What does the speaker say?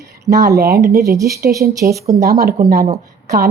నా ల్యాండ్ని రిజిస్ట్రేషన్ చేసుకుందాం అనుకున్నాను. కానీ.